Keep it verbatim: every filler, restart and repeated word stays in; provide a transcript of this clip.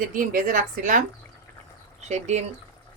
ডিম ভেজে রাখছিলাম, সেই ডিম।